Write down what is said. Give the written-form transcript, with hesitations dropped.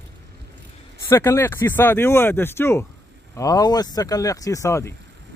السكن الاقتصادي هو هذا، شفتوه؟ ها هو السكن الاقتصادي.